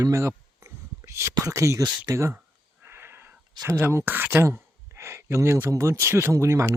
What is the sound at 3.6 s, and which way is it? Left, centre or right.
Speech, right.